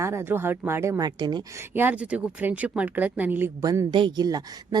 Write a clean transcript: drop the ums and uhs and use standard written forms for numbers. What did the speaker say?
ಯಾರಾದರೂ ಹರ್ಟ್ ಮಾಡೇ ಮಾಡ್ತೀನಿ. ಯಾರ ಜೊತೆಗೂ ಫ್ರೆಂಡ್ಶಿಪ್ ಮಾಡ್ಕೊಳಕ್ಕೆ ನಾನು ಇಲ್ಲಿಗೆ ಬಂದೇ ಇಲ್ಲ. ನಾನು.